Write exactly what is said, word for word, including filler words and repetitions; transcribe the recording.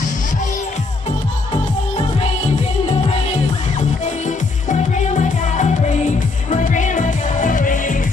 Rave in the rave. My grandma got a rave. My grandma got a rave.